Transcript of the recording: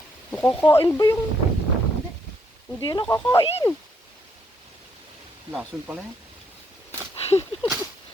Nakakain ba yung... Hindi. Hindi nakakain. Lason pala yan.